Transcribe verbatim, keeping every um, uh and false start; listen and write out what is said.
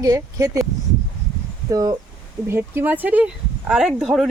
খেতে। তো ভেটকি মাছেরই আরেক ধরন।